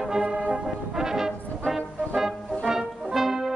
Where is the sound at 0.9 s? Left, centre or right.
Centre.